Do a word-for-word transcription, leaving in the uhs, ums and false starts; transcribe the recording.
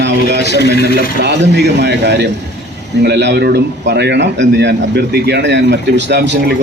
അവകാശം എന്നുള്ള പ്രാഥമികമായ കാര്യം നിങ്ങളെല്ലാവരോടും പറയണം എന്ന് ഞാൻ അഭ്യർത്ഥിക്കുകയാണ്. ഞാൻ മറ്റ് വിശദാംശങ്ങളിലേക്ക്.